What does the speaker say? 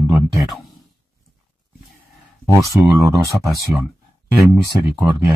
Entero. Por su dolorosa pasión, ten misericordia.